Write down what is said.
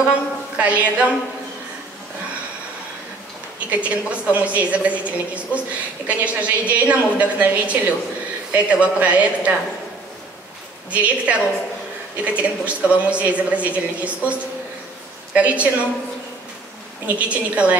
Коллегам Екатеринбургского музея изобразительных искусств и, конечно же, идейному вдохновителю этого проекта, директору Екатеринбургского музея изобразительных искусств Корытину Никите Николаевичу.